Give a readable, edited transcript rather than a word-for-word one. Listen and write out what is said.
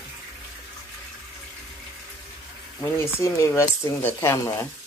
When you see me resting the camera,